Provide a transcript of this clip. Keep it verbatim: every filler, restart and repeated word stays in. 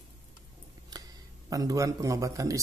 Panduan pengobatan.